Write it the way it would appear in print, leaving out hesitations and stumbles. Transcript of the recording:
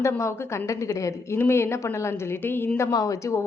அந்த அம்மாவுக்கு கண்டென்ட் கிடையாது. இனிமேல் என்ன பண்ணலாம்னு சொல்லிட்டு இந்த அம்மாவை வச்சு.